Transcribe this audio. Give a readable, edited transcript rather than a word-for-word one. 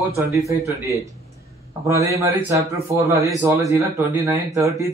25, 28. அப்புறம் அதே மாதிரி சாப்டர் 4ல அதே சுவாலஜில 29, 30.